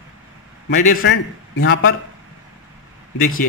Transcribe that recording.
My dear friend, यहाँ पर देखिए।